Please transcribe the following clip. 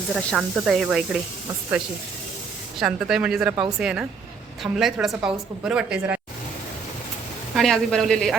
जरा शांतता आहे बघा इकडे, मस्त अशी शांतता आहे. म्हणजे जरा पाऊस आहे ना, थांबलाय थोडासा पाऊस, खूप बरं वाटतंय जरा. आणि आज मी बनवलेले.